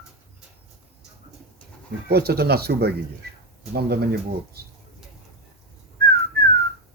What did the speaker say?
I po co to na słupek idziesz? Bo tam to będzie było.